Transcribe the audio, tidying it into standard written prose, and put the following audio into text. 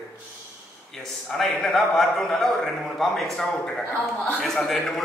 S, ஆனால் என்னன்னா part 2னால ஒரு 2-3 பாம்பு எக்ஸ்ட்ராவாக விட்டுருக்காங்க. எஸ், அந்த 2-3.